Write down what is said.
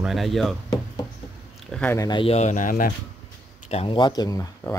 Này nè dơ, cái khay này nè dơ nè anh em, cặn quá chừng nè các bạn.